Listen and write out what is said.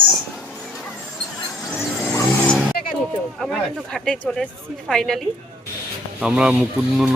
আমরা কিন্তু ঘাটে চলে এসেছি ফাইনালি। আমরা মুকুন্দ।